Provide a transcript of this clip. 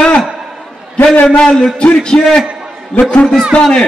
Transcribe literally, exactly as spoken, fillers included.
Gelê me li Türkiye, li Kurdistanê.